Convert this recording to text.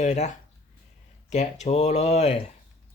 เลยนะ แกะโชว์เลย